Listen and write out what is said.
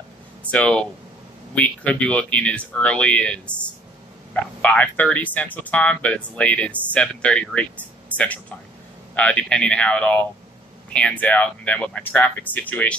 So we could be looking as early as about 5:30 Central Time, but as late as 7:30 or 8 Central Time, depending on how it all pans out and then what my traffic situation.